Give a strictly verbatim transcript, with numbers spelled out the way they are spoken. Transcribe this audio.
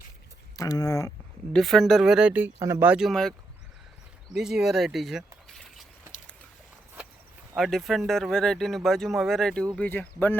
Defender variety અને બાજુમાં એક બીજી વેરાયટી છે. આ ડિફેન્ડર વેરાયટીની બાજુમાં વેરાયટી ઊભી છે. બંને.